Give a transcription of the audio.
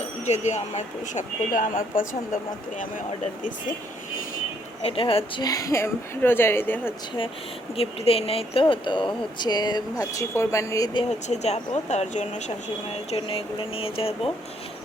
যদিও আমার সবগুলো আমার পছন্দ মতোই আমি অর্ডার দিছি। এটা হচ্ছে রোজার ঈদে হচ্ছে গিফট দেই নাই, তো তো হচ্ছে ভাবছি কোরবানির ঈদে হচ্ছে যাব, তার জন্য শাশুড়ি মায়ের জন্য এগুলো নিয়ে যাব।